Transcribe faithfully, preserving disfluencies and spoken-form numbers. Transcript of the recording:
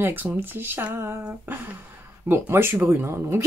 Avec son petit chat. Bon, moi je suis brune, hein, donc.